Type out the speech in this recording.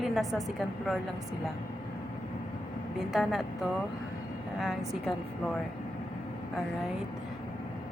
Nasa second floor lang sila. Bintana to ang second floor. Alright.